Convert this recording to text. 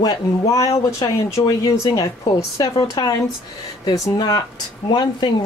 Wet n Wild, which I enjoy using. I've pulled several times. There's not one thing